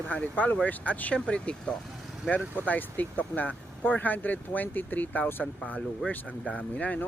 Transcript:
Followers at syempre TikTok. Meron po tayo sa TikTok na 423,000 followers. Ang dami na, no?